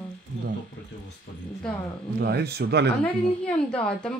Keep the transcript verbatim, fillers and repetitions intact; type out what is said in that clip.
Да. Ну, то противовоспалительное. Да, Да, і все, далі. А на рентген, да, там.